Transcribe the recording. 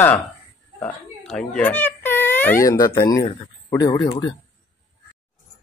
அங்கே ஐயா இந்த தண்ணி எடுத்து ஓடியா ஓடியா ஓடியா.